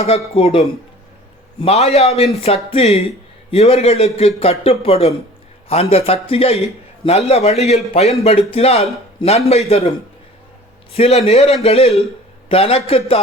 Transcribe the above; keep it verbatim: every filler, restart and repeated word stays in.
கூடும். மாயாவின் சக்தி இவர்களுக்கு கட்டுப்படும். அந்த சக்தியை நல்ல வழியில் பயன்படுத்தினால் நன்மை தரும். சில நேரங்களில் தனக்கு.